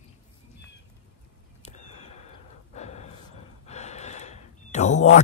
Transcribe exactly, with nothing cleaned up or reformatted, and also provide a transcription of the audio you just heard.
Don't watch.